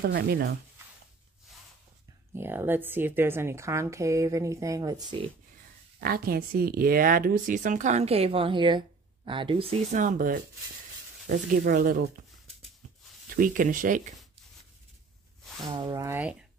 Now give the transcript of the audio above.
Let me know. Yeah, let's see if there's any concave, anything. Let's see. I can't see. Yeah, I do see some concave on here. I do see some, but let's give her a little tweak and a shake. All right.